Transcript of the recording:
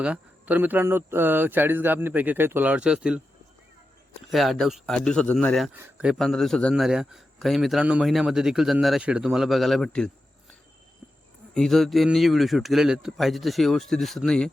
बघा तर मित्रांनो, 40 गाभणीपैकी काही तोलावरचे असतील, काही 8 दिवसात जणणाऱ्या, काही 15 दिवसात जणणाऱ्या, काही मित्रांनो महिन्यामध्ये देखील जणणाऱ्या शेड तुम्हाला बघायला भेटतील. इथं त्यांनी जे व्हिडिओ शूट केलेले आहेत, पाहिजे तशी व्यवस्थित दिसत नाही आहे.